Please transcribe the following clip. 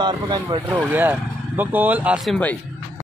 रुपये का इन्वर्टर हो गया है बकौल आसिम भाई।